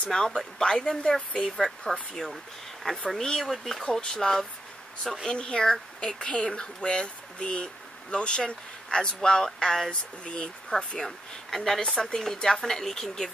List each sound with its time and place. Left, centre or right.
0.1 s speech: centre
3.3 s speech: centre; by 11.0 s left
11.0 s speech: centre